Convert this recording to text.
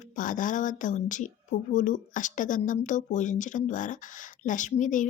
పాదాల వద్ద ఉంచి పువ్వులు అష్టగంధంతో పూజించడం ద్వారా లక్ష్మీదేవి.